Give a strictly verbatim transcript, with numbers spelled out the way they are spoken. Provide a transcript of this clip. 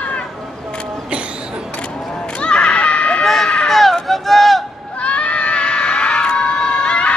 감사합니다.